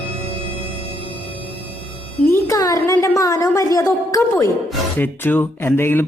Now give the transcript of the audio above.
നീ കാരണം എന്റെ മാനവും മര്യാദ ഒക്കെ പോയി. തെച്ചു, എന്തെങ്കിലും.